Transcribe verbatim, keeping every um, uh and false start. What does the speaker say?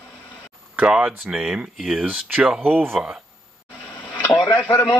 God's name is Jehovah. All right for a moment.